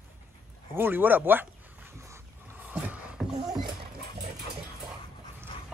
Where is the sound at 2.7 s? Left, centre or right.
Centre.